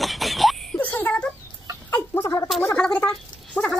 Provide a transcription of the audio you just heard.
সেই জ্বালা তো। এই মশা ভালো করে, মশা ভালো করে, মশা ভালো।